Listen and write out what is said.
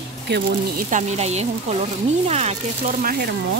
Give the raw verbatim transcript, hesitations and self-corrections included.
Qué bonita, mira, ahí es un color. Mira, qué flor más hermosa.